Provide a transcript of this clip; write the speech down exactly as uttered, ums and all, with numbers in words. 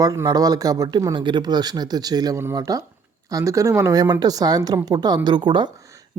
నడవాలి కాబట్టి మనం గిరి ప్రదక్షిణ అయితే చేయలేమన్నమాట. అందుకని మనం ఏమంటే సాయంత్రం పూట అందరూ కూడా.